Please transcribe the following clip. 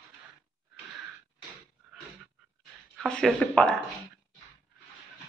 ଖାସି ଆସି ପଳା।